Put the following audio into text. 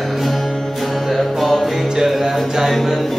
แต่พอไม่เจอแล้วใจมัน